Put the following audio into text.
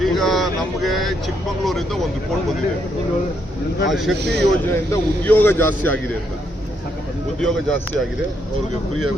ಈಗ ನಮಗೆ ಚಿಕ್ಕಮಗಳೂರಿಂದ ಒಂದು ರಿಪೋರ್ಟ್ ಬಂದಿದೆ, ಆ ಶಕ್ತಿ ಯೋಜನೆಯಿಂದ ಉದ್ಯೋಗ ಜಾಸ್ತಿ ಆಗಿದೆ ಅಂತ. ಉದ್ಯೋಗ ಜಾಸ್ತಿ ಆಗಿದೆ, ಅವ್ರಿಗೆ ಫ್ರೀಯಾಗಿ.